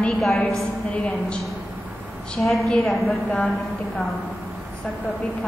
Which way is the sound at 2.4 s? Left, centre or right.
Centre.